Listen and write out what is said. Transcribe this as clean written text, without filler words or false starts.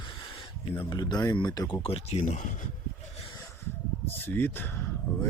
І наблюдаємо ми таку картину. Цвіт.